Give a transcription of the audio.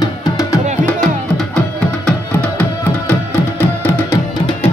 (no speech)